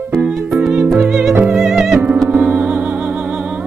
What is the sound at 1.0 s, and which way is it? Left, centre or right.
Music, centre.